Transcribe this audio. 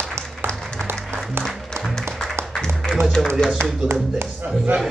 Poi facciamo il riassunto del testo.